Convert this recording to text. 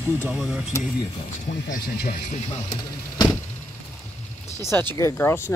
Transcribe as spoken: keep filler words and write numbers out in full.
Includes all other F C A vehicles. twenty-five cent charge for each mile. She's such a good girl. She